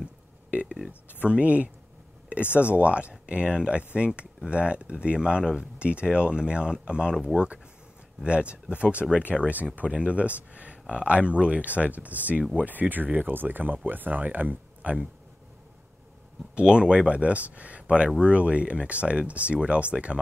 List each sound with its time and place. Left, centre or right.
0.5 s speech: right
16.5 s speech: centre